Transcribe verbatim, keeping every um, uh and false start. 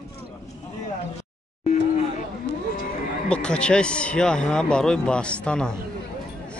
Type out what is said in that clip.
Буқачаи сиёҳ барои бастана.